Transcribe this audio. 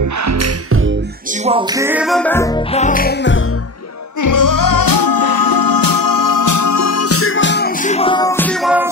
She won't give 'em back. No, no. No, she won't, she won't, she won't.